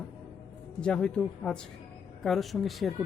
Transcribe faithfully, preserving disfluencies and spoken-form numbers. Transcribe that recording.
যা হয়তো আজ কারোর সঙ্গে শেয়ার করতে।